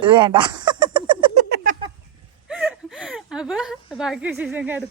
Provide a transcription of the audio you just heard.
വേണ്ട. അപ്പൊ ബാക്കി വിശേഷം.